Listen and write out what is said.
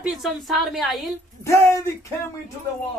भी संसार में आइल। Death came into the world.